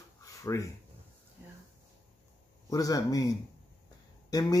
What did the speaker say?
free. Yeah. What does that mean? It means